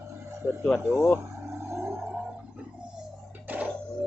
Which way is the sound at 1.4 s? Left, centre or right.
Right.